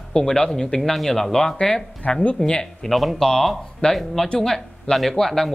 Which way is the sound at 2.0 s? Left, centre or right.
Left.